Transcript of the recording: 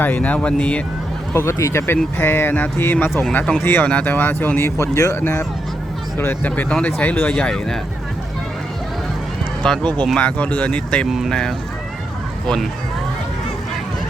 นะวันนี้ปกติจะเป็นแพนะที่มาส่งนักท่องเที่ยวนะ แต่ว่าช่วงนี้คนเยอะนะครับ ก็เลยจำเป็นต้องได้ใช้เรือใหญ่นะ ตอนพวกผมมาก็เรือนี่เต็มนะ คน